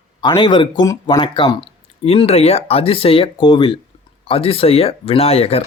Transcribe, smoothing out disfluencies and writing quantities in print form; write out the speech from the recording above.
அனைவருக்கும் வணக்கம். இன்றைய அதிசய கோவில் அதிசய விநாயகர்.